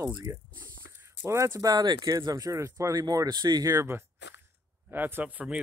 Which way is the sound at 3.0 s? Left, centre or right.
Right.